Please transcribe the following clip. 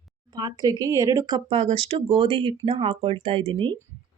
ಪಾತ್ರೆಗೆ 2 ಕಪ್ಪಾಗಷ್ಟು ಗೋಧಿ ಹಿಟ್ಟನ್ನ ಹಾಕ್ಕೊಳ್ತಾ ಇದ್ದೀನಿ.